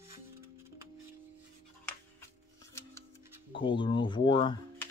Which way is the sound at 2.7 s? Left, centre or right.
Centre.